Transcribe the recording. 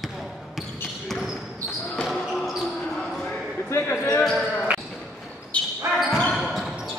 Good take, Isaiah.